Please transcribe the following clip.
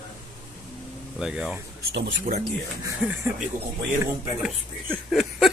Legal. Estamos por aqui. Amigo, companheiro, vamos pegar os peixes.